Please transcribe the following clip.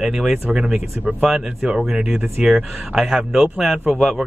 Anyway, so we're gonna make it super fun and see what we're gonna do this year. I have no plan for what we're